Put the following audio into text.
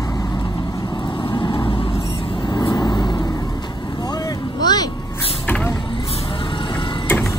Moin.